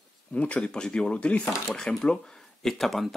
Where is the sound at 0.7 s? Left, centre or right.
Centre.